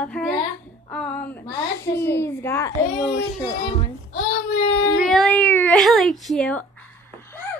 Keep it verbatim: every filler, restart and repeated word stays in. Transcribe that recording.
Her. Um, she's got a little shirt on. Really, really cute.